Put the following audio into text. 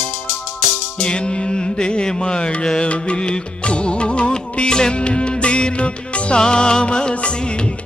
എന്റെ മഴവിൽ കൂട്ടിലെന്തിനു താമസി?